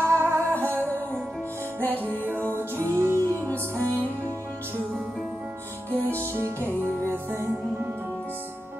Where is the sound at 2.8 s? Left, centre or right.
Right.